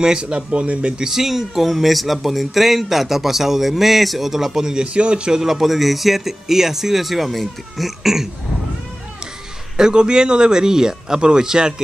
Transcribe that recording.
Mes la ponen 25, un mes la ponen 30, está pasado de mes, otro la ponen 18, otro la ponen 17 y así sucesivamente. El gobierno debería aprovechar que